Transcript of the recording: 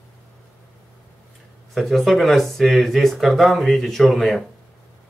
Кстати, особенность здесь кардан, видите, черные.